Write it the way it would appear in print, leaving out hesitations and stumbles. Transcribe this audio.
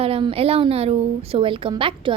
ఎలా ఉన్నారు? So welcome back to